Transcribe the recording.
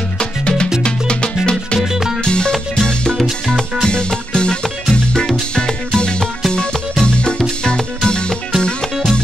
(no speech)